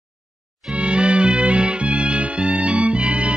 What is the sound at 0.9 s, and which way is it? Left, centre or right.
Music, right.